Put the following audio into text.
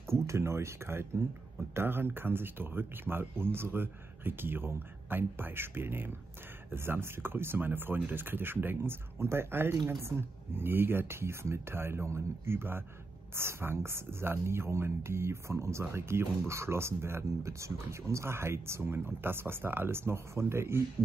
Gute Neuigkeiten und daran kann sich doch wirklich mal unsere Regierung ein Beispiel nehmen. Sanfte Grüße, meine Freunde des kritischen Denkens, und bei all den ganzen Negativmitteilungen über Zwangssanierungen, die von unserer Regierung beschlossen werden bezüglich unserer Heizungen und das, was da alles noch von der EU